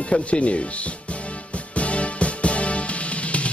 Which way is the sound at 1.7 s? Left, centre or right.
Left.